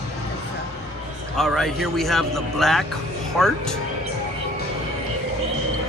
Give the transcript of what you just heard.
All right, here we have the Black Heart.